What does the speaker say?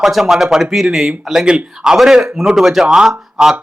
അപ്പച്ചന്മാരുടെ പഠിപ്പീരിനെയും അല്ലെങ്കിൽ അവര് മുന്നോട്ട് വെച്ച ആ